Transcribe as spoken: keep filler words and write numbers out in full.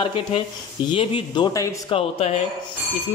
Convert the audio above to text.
Market है, ये भी दो टाइप्स का होता है। इसमें।